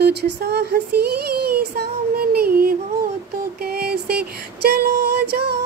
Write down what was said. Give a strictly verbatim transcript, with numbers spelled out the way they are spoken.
तुझ सा हसी सामने हो तो कैसे चला जा।